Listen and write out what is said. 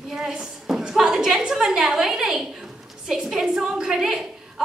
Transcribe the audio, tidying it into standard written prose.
Yes, he's quite the gentleman now, ain't he? Sixpence on credit.